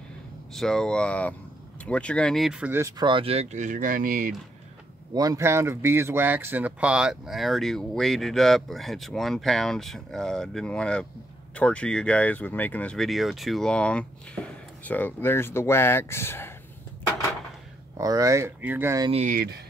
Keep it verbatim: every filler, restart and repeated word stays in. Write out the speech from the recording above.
So uh, what you're gonna need for this project is you're gonna need one pound of beeswax in a pot. I already weighed it up. It's one pound. Uh, didn't want to torture you guys with making this video too long. So there's the wax. All right, you're gonna need